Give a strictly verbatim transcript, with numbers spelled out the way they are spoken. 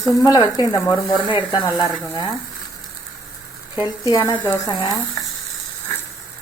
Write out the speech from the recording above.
சிம்மில் வச்சு இந்த மொறு மொறுன்னு எடுத்தால் நல்லா இருக்குங்க. ஹெல்த்தியான தோசைங்க.